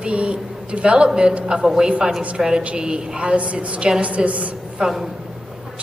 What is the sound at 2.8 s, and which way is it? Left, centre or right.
Speech, right.